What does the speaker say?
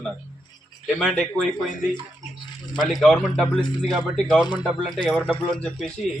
Demand ఎక్కువైపోయింది. మళ్ళీ government డబ్బులు ఇస్తుంది కాబట్టి గవర్నమెంట్ డబ్బులు అంటే ఎవరి డబ్బులు అని చెప్పేసి.